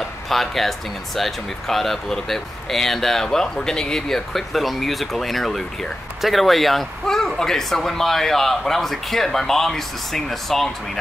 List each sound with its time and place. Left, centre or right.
0.3 s speech: centre